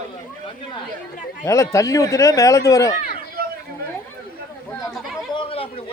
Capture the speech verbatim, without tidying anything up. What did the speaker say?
மேலே தள்ளி ஊற்றுனா மேலேருந்து வரும்.